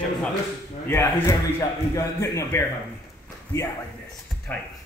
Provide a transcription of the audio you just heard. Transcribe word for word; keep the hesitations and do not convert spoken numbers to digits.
Yeah, he's gonna reach out and go, no, bear hug me. Yeah, like this, tight.